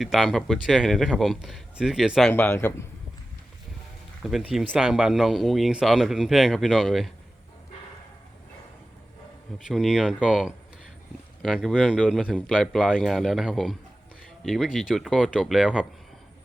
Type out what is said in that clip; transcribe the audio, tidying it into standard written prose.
ติดตามครับกดแชร์ให้หน่อยนะครับผมศรีสะเกษสร้างบ้านครับ จะเป็นทีมสร้างบ้านน้องอุ้งอิงสาวในเพชรแพงครับพี่น้องเอ๋ย ครับช่วงนี้งานก็ งานกระเบื้องเดินมาถึงปลายปลายงานแล้วนะครับผม อีกไม่กี่จุดก็จบแล้วครับ